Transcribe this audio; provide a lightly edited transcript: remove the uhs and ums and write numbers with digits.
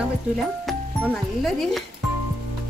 പറ്റൂല. അപ്പോൾ നല്ലൊരു.